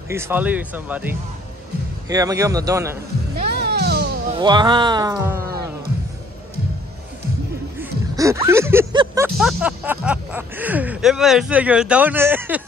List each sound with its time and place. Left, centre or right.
0.1 s a man's voice: centre
3.3 s music: right
4.4 s speech: centre
7.8 s speech: centre